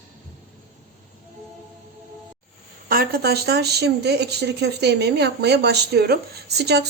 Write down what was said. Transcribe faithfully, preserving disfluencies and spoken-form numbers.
Arkadaşlar şimdi ekşili köfte yemeğimi yapmaya başlıyorum. Sıcak